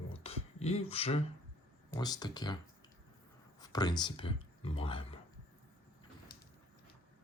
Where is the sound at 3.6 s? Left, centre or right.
Centre.